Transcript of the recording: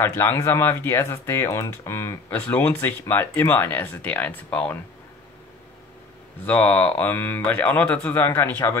Halt langsamer wie die SSD und es lohnt sich mal immer eine SSD einzubauen. So, was ich auch noch dazu sagen kann, ich habe